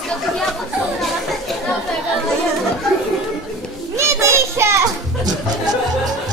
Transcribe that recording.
Nie dôj.